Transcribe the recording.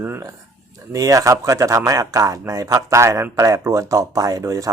นี้ครับก็จะทำให้อากาศในภาคใต้นั้นแปรปรวนต่อไปโดยจะ